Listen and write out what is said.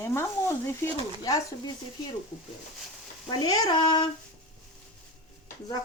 Мамо, зефіру, я собі зефіру купила. Валера!